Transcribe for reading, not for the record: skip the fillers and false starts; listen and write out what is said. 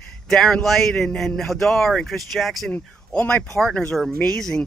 Darren Light and Hadar and Chris Jackson, all my partners are amazing.